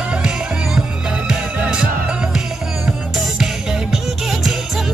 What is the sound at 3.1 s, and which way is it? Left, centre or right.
Music, centre.